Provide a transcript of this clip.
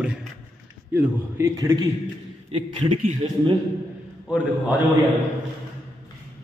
ये देखो एक खिड़की है इसमें। और देखो आ जाओ यार।